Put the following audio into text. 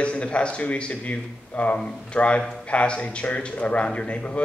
In the past 2 weeks, if you drive past a church around your neighborhood,